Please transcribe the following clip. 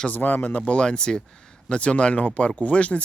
З вами на балансі Національного парку Вижницький.